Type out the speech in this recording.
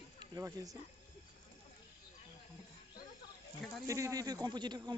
এটা বাকি আছে। এটা কম পড়ছে, এটা কম।